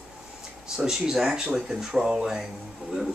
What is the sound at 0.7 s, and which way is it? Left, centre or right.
A man's voice, centre.